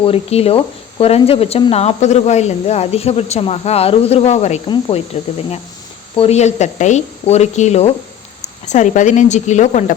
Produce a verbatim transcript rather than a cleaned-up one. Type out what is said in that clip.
ஒரு கிலோ குறைஞ்சபட்சம் நாற்பது ரூபாயிலேருந்து அதிகபட்சமாக அறுபது ரூபா வரைக்கும் போயிட்டுருக்குதுங்க. பொரியல் தட்டை ஒரு கிலோ, சாரி, பதினஞ்சு கிலோ கொண்ட.